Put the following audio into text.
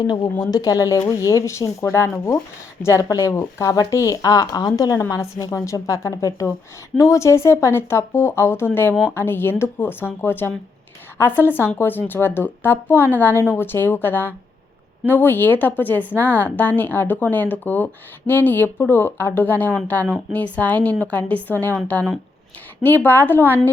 నువ్వు ముందుకెళ్ళలేవు, ఏ విషయం కూడా నువ్వు జరపలేవు. కాబట్టి ఆ ఆందోళన మనసుని కొంచెం పక్కన పెట్టు. నువ్వు చేసే పని తప్పు అవుతుందేమో అని ఎందుకు సంకోచం? అసలు సంకోచించవద్దు. తప్పు అన్నదాన్ని నువ్వు చేయవు కదా. నువ్వు ఏ తప్పు చేసినా దాన్ని అడ్డుకునేందుకు నేను ఎప్పుడూ అడ్డుగానే ఉంటాను. నీ సాయి నిన్ను ఖండిస్తూనే ఉంటాను. నీ బాధలు అన్ని.